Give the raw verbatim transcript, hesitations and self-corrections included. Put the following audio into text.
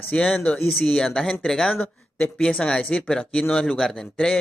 Haciendo. Y si andas entregando, te empiezan a decir, pero aquí no es lugar de entrega.